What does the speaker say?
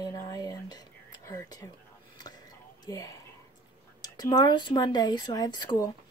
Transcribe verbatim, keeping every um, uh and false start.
And I and her too. Yeah. Tomorrow's Monday, so I have school.